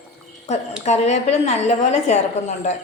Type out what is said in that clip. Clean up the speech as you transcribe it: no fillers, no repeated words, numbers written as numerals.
കറിവേപ്പില നല്ലപോലെ ചേർക്കുന്നുണ്ട്.